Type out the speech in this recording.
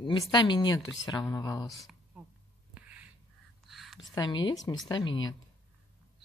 Местами нету все равно волос. Местами есть, местами нет.